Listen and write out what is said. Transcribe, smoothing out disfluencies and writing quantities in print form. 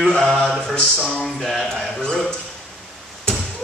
The first song that I ever wrote.